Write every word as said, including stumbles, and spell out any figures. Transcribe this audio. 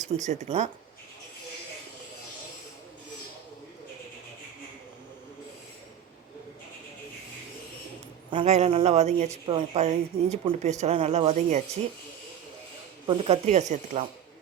Spoon சேர்த்துக்கலாம். வெங்காயம்லாம் நல்லா வதங்கியாச்சு. இப்போ இஞ்சி பூண்டு பேஸ்ட்டெல்லாம் நல்லா வதங்கியாச்சு. இப்போ வந்து கத்திரிக்காய் சேர்த்துக்கலாம்.